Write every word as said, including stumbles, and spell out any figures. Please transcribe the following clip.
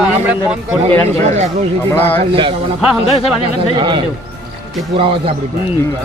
Atrocity દાખલ નહીં કરવાના. હા, હંગારે સાહેબ, આને અંદર થઈ જાય. એ પુરાવા છે આપણી પાસે.